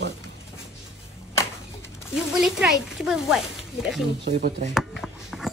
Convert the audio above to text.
You boleh try. Cuba buat dekat sini. So, you pun try.